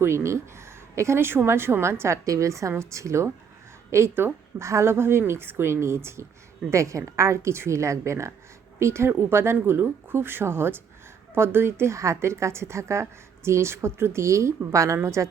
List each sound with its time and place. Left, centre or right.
0.0 s a woman's voice: right